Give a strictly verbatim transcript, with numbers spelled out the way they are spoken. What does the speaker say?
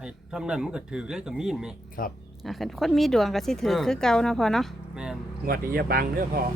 ให้ทำนั้นมันก็ถือเลยก็มีนแหม ครับ อ่ะคันคนมีดวงก็สิถือคือเก่าเนาะพ่อเนาะ แม่น งวดนี้อย่าบังเด้อพ่อ